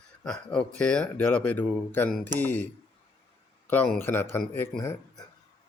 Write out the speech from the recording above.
อ่ะโอเค เดี๋ยวเราไปดูกันที่ กล้องขนาด 1000x นะฮะ